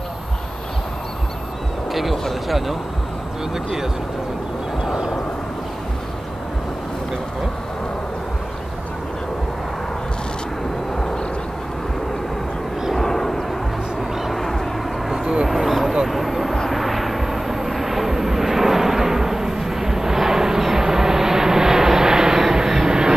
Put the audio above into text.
Que hay que bajar de allá, ¿no? De donde quieras en este momento. ¿No querés bajar? Sí. Pues tuve que bajar el motor, ¿no?